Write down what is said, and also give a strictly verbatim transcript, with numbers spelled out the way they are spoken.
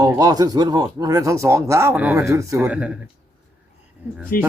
ว่าศูนย์ศูนย์โพดมันเป็นสองสองซะมันเป็นศูนย์ศูนย์ สี่